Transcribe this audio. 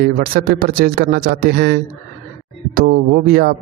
WhatsApp पे purchase करना चाहते हैं तो वो भी आप।